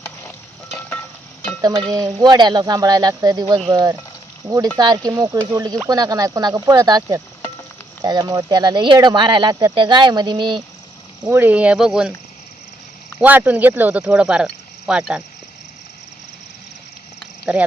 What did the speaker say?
इथं म्हणजे गोड्याला सांभाळायला लागतं दिवसभर. गुढी सारखी मोकळी सोडली की कुणाका नाही कुणाका पळत असतात, त्याच्यामुळे त्याला लय येडं मारायला लागतात. त्या गायमध्ये मी गुढी हे बघून वाटून घेतलं होतं थोडंफार वाटण. तर ह्या.